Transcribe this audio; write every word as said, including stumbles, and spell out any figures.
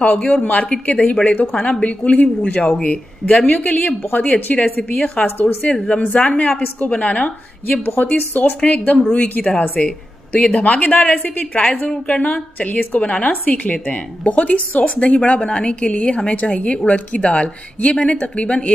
खाओगे और मार्केट के दही बड़े तो खाना बिल्कुल ही भूल जाओगे। गर्मियों के लिए बहुत ही अच्छी रेसिपी है, खासतौर से रमज़ान में आप इसको बनाना। ये बहुत ही सॉफ्ट है, एकदम रुई की तरह से। तो ये धमाकेदार रेसिपी ट्राई जरूर करना। चलिए इसको बनाना सीख लेते हैं। बहुत ही सॉफ्ट दही बड़ा बनाने के लिए हमें चाहिए उड़द की दाल। ये मैंने तकरीबन।